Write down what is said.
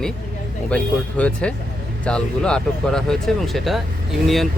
Mobile court হয়েছে, চালগুলো আটক করা হয়েছে এবং সেটা ইউনিয়ন।